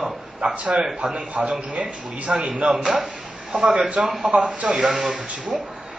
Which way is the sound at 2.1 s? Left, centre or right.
Right.